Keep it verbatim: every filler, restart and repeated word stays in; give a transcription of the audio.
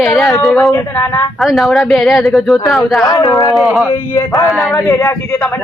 રહ્યા તે કહું. ના ના. અરે નવરા બે રહ્યા તે કહું જોતા આવતા. નવરા બેહી રહીએ, નવરા બેહ્યા છીએ તમે.